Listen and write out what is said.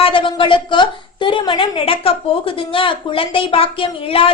இல்லாதவங்களுக்கு திருமணம் நடக்க போகுதுங்க. குழந்தை பாக்கியம் இல்லாத.